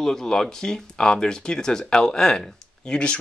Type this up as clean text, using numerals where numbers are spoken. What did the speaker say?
Below the log key, there's a key that says LN. You just